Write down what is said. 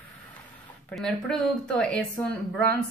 El primer producto es un bronzer.